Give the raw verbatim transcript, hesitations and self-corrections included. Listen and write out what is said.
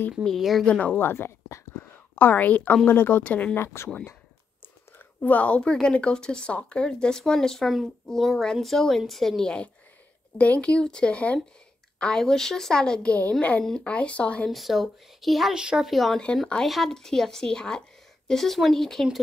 Me, you're gonna love it. Alright, I'm gonna go to the next one. Well, we're gonna go to soccer. This one is from Lorenzo Insigne. Thank you to him. I was just at a game and I saw him, so he had a Sharpie on him. I had a T F C hat. This is when he came to